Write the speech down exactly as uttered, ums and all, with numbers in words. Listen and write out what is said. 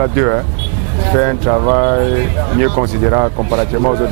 Deux, hein, fait un travail mieux considérable comparativement aux autres.